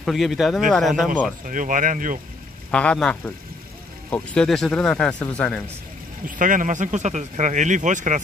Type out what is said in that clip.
Pulga bitadimi, variant ham bor? Yo'q, variant yo'q. Faqat naqd pul. Xo'p, ustaga tekshirtirib, notariusni sanaymiz. Ustaga nimasini ko'rsatadi? 50%.